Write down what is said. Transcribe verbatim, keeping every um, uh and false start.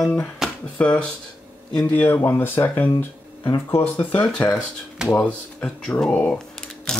The first, India won the second, and of course the third test was a draw.